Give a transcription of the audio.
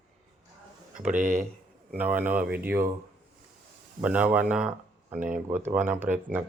આપણે નવા નવા વિડીયો બનાવવાના અને ગોતવાના પ્રયત્ન.